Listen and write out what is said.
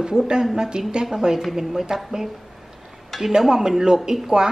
Phút đó, nó chín tét như vậy thì mình mới tắt bếp. Chứ nếu mà mình luộc ít quá.